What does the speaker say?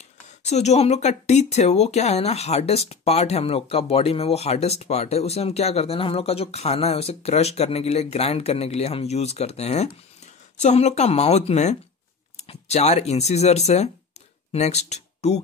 सो जो हम लोग का टीथ है वो क्या है ना, हार्डेस्ट पार्ट है हम लोग का बॉडी में, वो हार्डेस्ट पार्ट है। उसे हम क्या करते हैं ना, हम लोग का जो खाना है उसे क्रश करने के लिए, ग्राइंड करने के लिए हम यूज करते हैं। सो हम लोग का माउथ में 4 इंसीजर्स है, नेक्स्ट 2।